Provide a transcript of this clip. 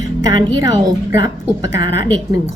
การที่เรารับอุปการะเด็กหนึ่ง